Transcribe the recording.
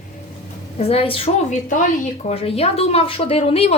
Зайшов Віталій і каже: "Я думав, що деруни.